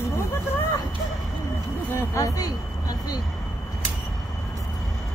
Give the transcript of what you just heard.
Así, así.